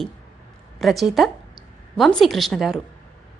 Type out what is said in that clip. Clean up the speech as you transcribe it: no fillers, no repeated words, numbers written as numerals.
రచయిత వంశీకృష్ణ గారు.